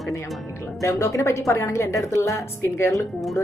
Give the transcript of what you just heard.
തന്നെ ഞാൻ വാങ്ങിയിട്ടുള്ളത്. ഡെർംഡോക്കിനെ പറ്റി പറയുകയാണെങ്കിൽ എന്റെ അടുത്തുള്ള സ്കിൻ കെയറിൽ കൂടുതൽ